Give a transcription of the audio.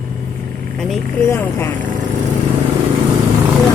อันนี้เครื่องค่ะ